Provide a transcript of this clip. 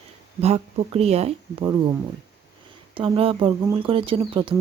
ভাগ প্রক্রিয়ায় বর্গমূল। তো আমরা বর্গমূল করার জন্য প্রথমে